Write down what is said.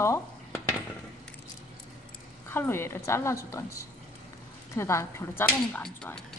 칼로 얘를 잘라주던지. 근데 난 별로 자르는 거 안 좋아해.